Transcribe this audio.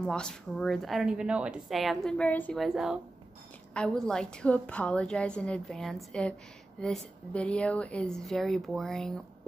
I'm lost for words. I don't even know what to say. I'm embarrassing myself. I would like to apologize in advance if this video is very boring.